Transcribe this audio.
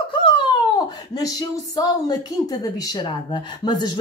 Nasceu o sol na Quinta da Bicharada, mas as